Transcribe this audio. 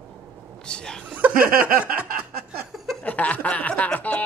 Yeah.